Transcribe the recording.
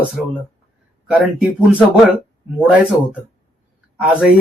पसरवलं, कारण टिपूंचं बळ मोडायचं होतं. आजही.